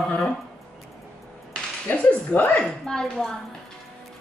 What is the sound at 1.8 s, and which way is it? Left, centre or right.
Speech, left.